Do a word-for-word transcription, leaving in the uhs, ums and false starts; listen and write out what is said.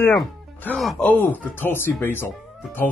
Oh, the Tulsi basil. The Tulsi.